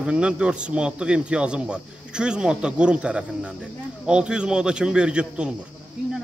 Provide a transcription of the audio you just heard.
Tərəfindən 400 manatlıq imtiyazım var. 200 manat da qurum tərəfindəndir. 600 manata kimi vergi tutulmur.